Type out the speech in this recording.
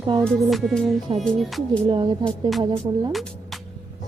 পাউরুটিগুলো প্রথমে আমি সাজিয়ে নিচ্ছি, যেগুলো আগে থাকতে ভাজা করলাম।